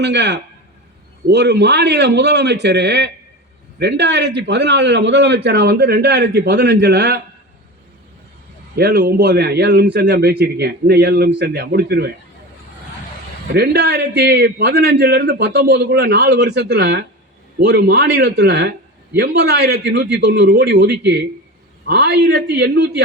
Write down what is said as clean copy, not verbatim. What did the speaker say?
பண்ணுங்க. ஒரு மாநில முதலமைச்சர் 2014 முதலமைச்சராக வந்து 2015 7 9 7 நிமிஷம் தான் பேசியிருக்கேன், இன்னும் 7 நிமிஷம் தான் முடிச்சிருவேன். 2015 19க்குள்ள 4 வருஷத்துல ஒரு மாநிலத்தில் 80,190 கோடி ஒதுக்கி 1800.